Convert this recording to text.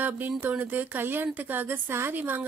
அப்படின்னு தோணுது. கல்யாணத்துக்காக சாரி வாங்க.